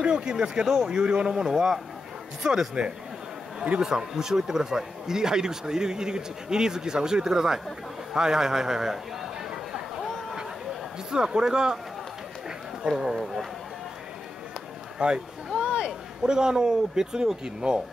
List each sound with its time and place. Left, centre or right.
0.0 s a man's voice: right
3.8 s speech: centre
11.1 s speech: centre
15.0 s a sound: right
16.2 s speech: centre